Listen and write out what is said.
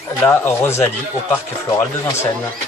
La Rosalie au parc floral de Vincennes.